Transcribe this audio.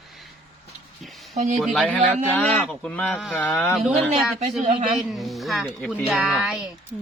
กดไลค์ให้แล้วจ้า ขอบคุณมากครับ เดี๋ยวเงินแน่จะไปซื้ออาหาร สวีเดนค่ะ โอ้ย คุณยาย